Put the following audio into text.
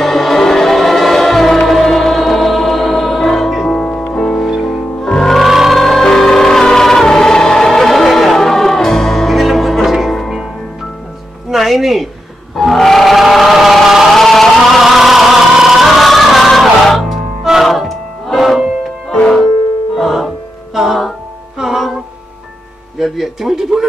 Lembut aja, lembut. Ini lembut masih. Nah ini. Jadi cuma dibunuh.